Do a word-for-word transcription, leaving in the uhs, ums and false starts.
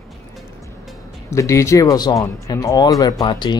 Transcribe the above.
The D J was on and all were partying.